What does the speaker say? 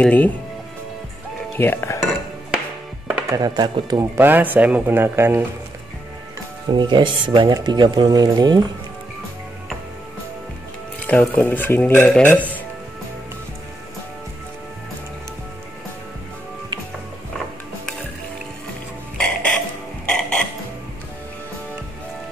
Mili. Ya, karena takut tumpah saya menggunakan ini guys sebanyak 30 mili. Kita ukur di sini ya guys.